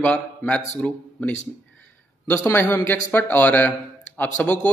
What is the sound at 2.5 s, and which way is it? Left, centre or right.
A man's voice, left.